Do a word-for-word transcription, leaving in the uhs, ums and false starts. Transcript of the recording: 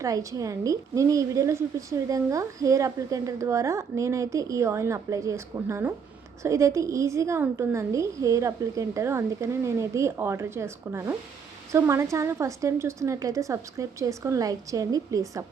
Try చేయండి. నేను ఈ వీడియోలో చూపించిన విధంగా హెయిర్ అప్లికేటర్ ద్వారా నేనైతే ఈ ఆయిల్ని అప్లై చేసుకుంటున్నాను. సో ఇదైతే ఈజీగా ఉంటుందండి హెయిర్ అప్లికేటర్, అందుకనే నేను ఇది ఆర్డర్ చేసుకున్నాను. సో మన channel first time చూస్తున్నట్లయితే సబ్స్క్రైబ్ చేసుకొని లైక్ చేయండి, ప్లీజ్ సపోర్ట్.